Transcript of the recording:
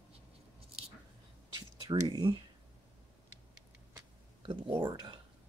T3. Good lord.